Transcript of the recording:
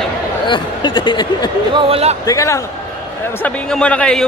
Di ba wala? Teka lang. Sabihin nga muna kay.